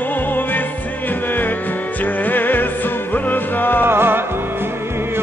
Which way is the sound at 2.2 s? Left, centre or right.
Left.